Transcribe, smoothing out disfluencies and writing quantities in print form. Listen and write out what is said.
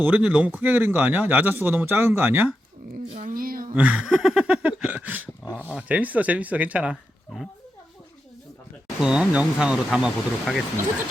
오렌지 너무 크게 그린 거 아니야? 야자수가 너무 작은 거 아니야? 아니에요. 아, 재밌어, 재밌어, 괜찮아. 응? 그럼 영상으로 담아 보도록 하겠습니다.